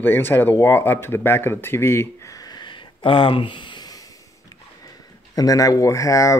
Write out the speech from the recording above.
The inside of the wall up to the back of the TV. And then I will have